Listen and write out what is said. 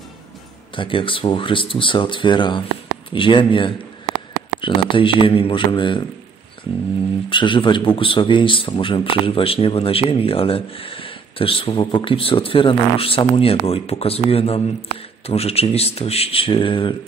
Tak jak słowo Chrystusa otwiera ziemię, że na tej ziemi możemy przeżywać błogosławieństwa, możemy przeżywać niebo na ziemi, ale też słowo Apokalipsy otwiera nam już samo niebo i pokazuje nam tą rzeczywistość.